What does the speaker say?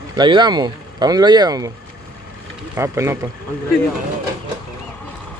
¿Le ayudamos? ¿Para dónde lo llevamos? Ah, pues no, pues.